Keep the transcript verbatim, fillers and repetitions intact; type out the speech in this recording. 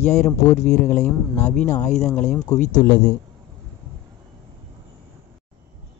ஐயாயிரம் போர் வீரர்களையும் நவீன ஆயுதங்களையும் குவித்துள்ளது.